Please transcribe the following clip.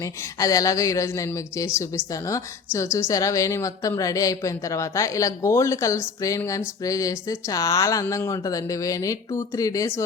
అది ఎలాగో ఈరోజు నేను మీకు చేసి చూపిస్తాను. సో చూసారా, వేణి మొత్తం రెడీ అయిపోయిన తర్వాత ఇలా గోల్డ్ కలర్ స్ప్రేని కానీ స్ప్రే చేస్తే చాలా అందంగా ఉంటుందండి వేణి. 2-3 డేస్.